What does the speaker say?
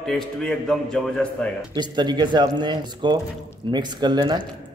Test भी एकदम ज़बरदस्त आएगा। इस तरीके से आपने इसको मिक्स कर लेना है।